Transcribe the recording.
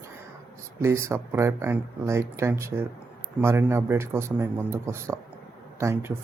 Please subscribe and like and share. మరిన్ని updates కోసం మీకు ముందుకు వస్తా. Thank you.